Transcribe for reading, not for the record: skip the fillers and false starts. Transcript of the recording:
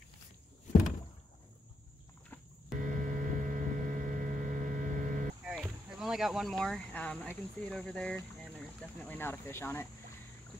All right, I've only got one more. I can see it over there, and there's definitely not a fish on it. It's